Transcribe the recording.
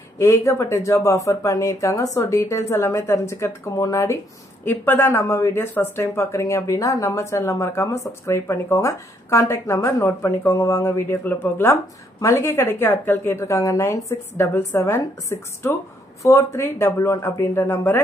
ஏகப்பட்ட job offer பண்ணியிருக்காங்க. So details எல்லாமே தெரிஞ்சுக்கிறதுக்கு முன்னாடி இப்போதான் நம்ம videos first time பார்க்குறீங்க அப்படின்னா நம்ம சேனலை மறக்காம சப்ஸ்கிரைப் பண்ணிக்கோங்க. Contact number note பண்ணிக்கோங்க. வாங்க வீடியோக்குள்ள போகலாம். மளிகை கடைக்கு ஆட்கள் கேட்டிருக்காங்க. 9677624311 அப்படின்ற நம்பரை.